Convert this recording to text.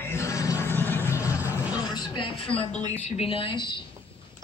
A little respect for my beliefs would be nice.